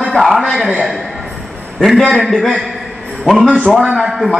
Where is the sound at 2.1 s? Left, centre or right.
Centre.